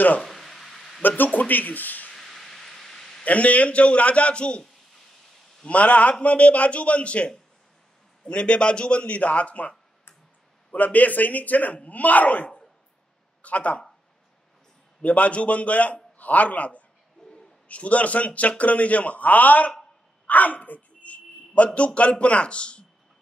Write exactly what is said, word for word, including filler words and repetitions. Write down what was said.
બધું ખૂટી ગયું. એમને એમ છે હું રાજા છું, મારા હાથમાં બે બાજુબંધ છે. એમણે બે બાજુબંધ લીધા હાથમાં. ઓલા બે સૈનિક છે ને, મારો ખાતા બે બાજુબંધ ગયા, હાર લાવ્યા. સુદર્શન ચક્રની જેમ હાર આમ ફેંક્યું. બધું કલ્પના જ.